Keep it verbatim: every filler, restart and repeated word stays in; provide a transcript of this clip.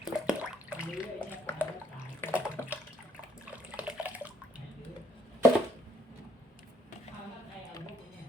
รื้อไอ้เนี่ยไปแล้วขายไป รื้อ เอาแล้วใครเอาพวกนี้